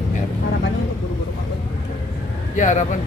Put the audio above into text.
Harapannya untuk guru-guru Pak? Ya, harapan.